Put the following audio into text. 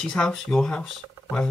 House, your house, whatever.